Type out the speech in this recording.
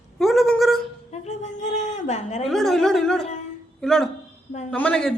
ಇವೆಲ್ಲ ಬಂಗಾರ. ಮಗಳು ಬಂಗಾರ ಬಂಗಾರ. ಇಲ್ಲೋಡು, ಇಲ್ಲೋಡು, ಇಲ್ಲೋಡು, ಇಲ್ಲೋಡು. ನಮ್ಮನೆಗೆ.